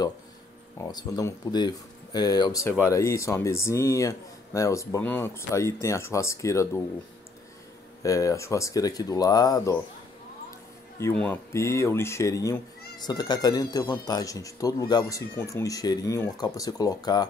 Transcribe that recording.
Ó, vocês vão poder observar aí, são uma mesinha, né, os bancos. Aí tem a churrasqueira a churrasqueira aqui do lado, ó. E uma pia, o lixeirinho. Santa Catarina tem vantagem, gente. Todo lugar você encontra um lixeirinho, um local para você colocar.